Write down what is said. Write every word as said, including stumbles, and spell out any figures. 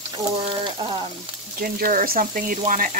or um, ginger or something you'd want to